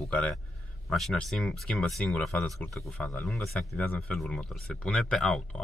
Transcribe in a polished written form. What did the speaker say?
Cu care mașina își schimbă singură faza scurtă cu faza lungă, se activează în felul următor. Se pune pe auto.